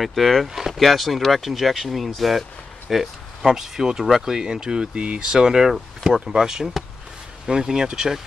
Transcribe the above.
Right there. Gasoline direct injection means that it pumps fuel directly into the cylinder before combustion. The only thing you have to check